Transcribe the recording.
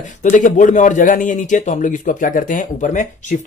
तो देखिए बोर्ड में और जगह नहीं है नीचे, तो हम लोग इसको अब क्या करते हैं, ऊपर में शिफ्ट।